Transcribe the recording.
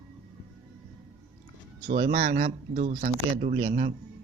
สวยมากนะครับ ดูสังเกตดูเหรียญครับ